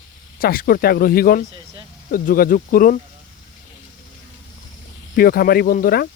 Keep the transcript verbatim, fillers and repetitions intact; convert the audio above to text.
চাষ করতে আগ্রহীগণ যোগাযোগ করুন। প্রিয় খামারি বন্ধুরা।